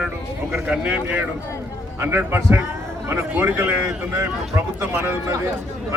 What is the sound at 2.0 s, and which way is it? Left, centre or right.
A man's voice, right.